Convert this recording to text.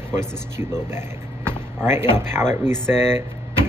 Of course, this cute little bag. All right, y'all, palette reset.